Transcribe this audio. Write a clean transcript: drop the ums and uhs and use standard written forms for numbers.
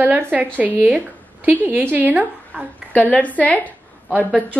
Colour set चाहिए एक, ठीक है, यही चाहिए ना, कलर सेट। और बच्चों।